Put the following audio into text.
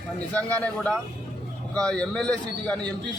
మరి నిజంగానే కూడా ఒక ఎమ్మెల్యే సీటు కానీ ఎంపీ.